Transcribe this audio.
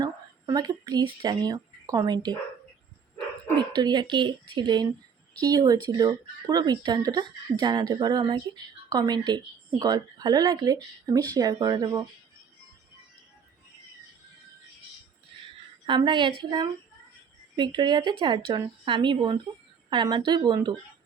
আমাকে প্লিজ জানিও কমেন্টে। ভিক্টোরিয়া কে ছিলেন, কী হয়েছিল, পুরো বৃত্তান্তটা জানাতে পারো আমাকে কমেন্টে। গল্প ভালো লাগলে আমি শেয়ার করে দেবো। আমরা গেছিলাম ভিক্টোরিয়াতে চারজন, আমি, বন্ধু আর আমার দুই বন্ধু।